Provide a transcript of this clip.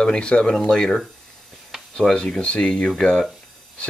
77 and later. So as you can see, you've got